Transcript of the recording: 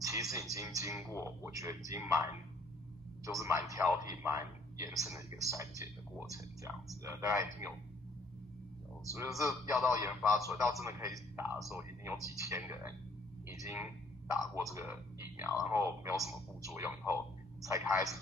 其实已经经过，我觉得已经蛮挑剔、蛮严慎的一个筛检的过程，这样子的，大概已经有，所以这要到研发出来，到真的可以打的时候，已经有几千个人已经打过这个疫苗，然后没有什么副作用以后，才开始。